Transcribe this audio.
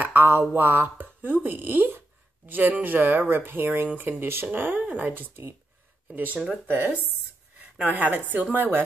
Awapuhi Ginger Repairing Conditioner, and I just deep conditioned with this. Now I haven't sealed my weft.